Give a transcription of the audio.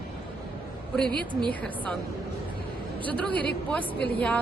Привіт, мій Херсон! Вже другий рік поспіль я